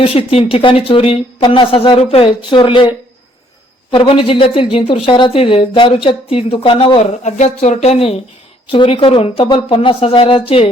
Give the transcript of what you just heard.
दिवशी तीन ठिकाणी चोरी, 50,000 रुपये चोरले. परभणी जिल्ह्यातील जिंतूर शहरातील दारूच्या तीन दुकानावर अज्ञात चोरट्यांनी चोरी करून तब्बल 50,000चे.